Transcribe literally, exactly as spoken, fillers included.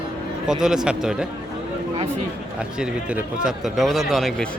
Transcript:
কত হলে ছাড়তো এটা? আশি। আশির ভিতরে পঁচাত্তর, ব্যবধান তো অনেক বেশি।